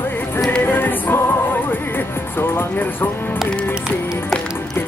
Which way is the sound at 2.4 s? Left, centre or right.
Left.